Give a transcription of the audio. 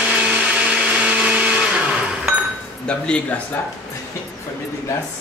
M t ap bliye glas la. Fò m mete glas.